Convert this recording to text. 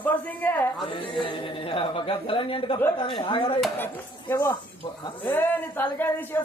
గబ్బర్ సింగే. గద్దలన్నీ ఎంటకపోతాను, ఆగరా. ఏవో ఏ నీ తలకాయ తీసి.